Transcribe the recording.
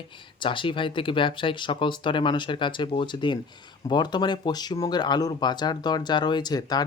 চাষি ভাই থেকে ব্যবসায়িক সকল স্তরে মানুষের কাছে পৌঁছে দিন। বর্তমানে পশ্চিমবঙ্গের আলুর বাজার দর যা রয়েছে তার